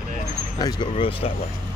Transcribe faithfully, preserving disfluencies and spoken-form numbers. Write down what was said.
Now he's got to reverse that way.